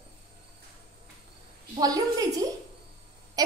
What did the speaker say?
Volume ଦେଇଛି।